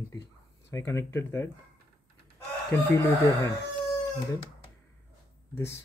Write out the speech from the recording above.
So I connected that. You can feel with your hand, and then this.